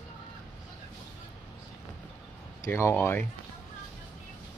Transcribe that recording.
幾可愛。